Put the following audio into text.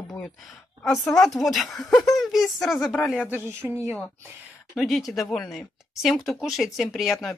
Будет. А салат вот весь разобрали, я даже еще не ела. Но дети довольные. Всем, кто кушает, всем приятного.